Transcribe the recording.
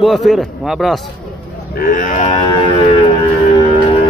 Boa feira, um abraço.